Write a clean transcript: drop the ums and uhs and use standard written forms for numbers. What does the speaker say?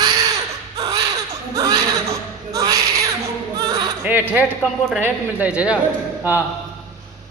ہیٹھ، ہیٹھ کمپیوٹر ہیٹھ ملدا ہے چاچا۔ ہاں۔